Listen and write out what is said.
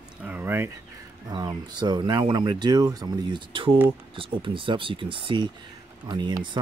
All right. So now what I'm going to do is I'm going to use the tool. Just open this up so you can see on the inside.